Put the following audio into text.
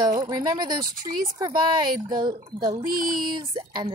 Remember, those trees provide the leaves and